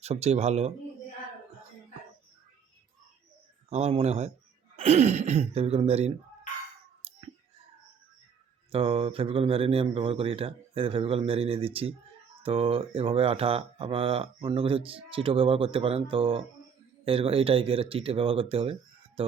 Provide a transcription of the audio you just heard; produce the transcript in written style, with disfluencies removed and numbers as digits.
সবচেয়ে ভালো আমার মনে হয় ফেভিকল মেরিন। তো ফেভিকল মেরিনই আমি ব্যবহার করি, এটা ফেভিকল মেরিনে দিচ্ছি। তো এভাবে আঠা আপনারা অন্য কিছু চিটও ব্যবহার করতে পারেন। তো এরকম এই টাইপের চিটে ব্যবহার করতে হবে। তো।